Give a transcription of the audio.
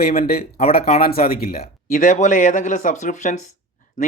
Payment അവിടെ കാണാൻ സാധിക്കില്ല. ഇതേപോലെ ഏതെങ്കിലും സബ്സ്ക്രിപ്ഷൻസ്.